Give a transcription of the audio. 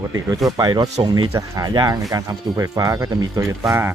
ปกติโดยทั่วไปรถทรงนี้จะหายากในการทำประตูไฟฟ้าก็จะมีโตโยต้า